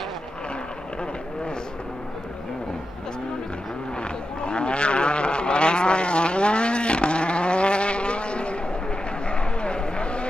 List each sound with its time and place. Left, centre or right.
4.4 s vehicle: left